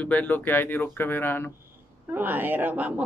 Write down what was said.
Più bello che hai di Roccaverano? Ma eravamo